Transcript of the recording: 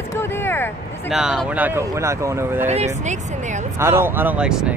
Let's go there. There's like nah, we're not going over there. There's snakes in there. Let's go. I don't like snakes.